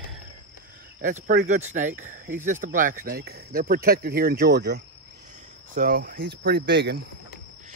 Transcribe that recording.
That's a pretty good snake. He's just a black snake. They're protected here in Georgia. So he's pretty big. And